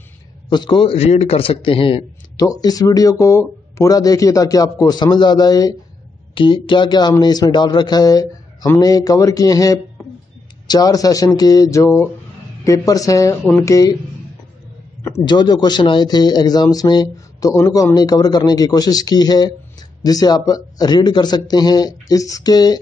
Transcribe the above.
उसको रीड कर सकते हैं। तो इस वीडियो को पूरा देखिए ताकि आपको समझ आ जाए कि क्या क्या हमने इसमें डाल रखा है। हमने कवर किए हैं 4 सेशन के जो पेपर्स हैं उनके जो जो क्वेश्चन आए थे एग्ज़ाम्स में, तो उनको हमने कवर करने की कोशिश की है, जिसे आप रीड कर सकते हैं। इसके।